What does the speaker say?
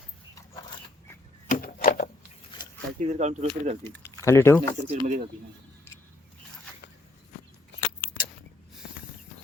चालती जर काढून थोडं तरी चालतील. खाली ठेव. नंतर मध्ये जातील.